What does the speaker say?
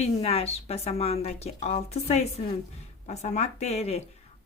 Binler basamağındaki 6 sayısının basamak değeri.